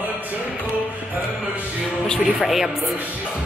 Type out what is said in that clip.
What should we do for abs?